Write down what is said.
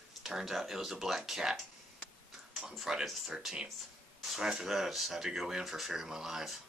Turns out it was a black cat on Friday the 13th. So after that, I decided to go in for fear of my life.